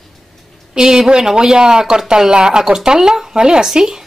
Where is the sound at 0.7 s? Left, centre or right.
Centre.